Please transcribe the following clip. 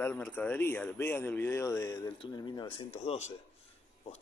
Mercadería. Vean el video del túnel 1912.